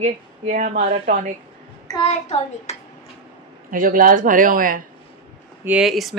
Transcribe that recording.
ये है हमारा टॉनिक, ये जो ग्लास भरे हुए हैं ये इसमें।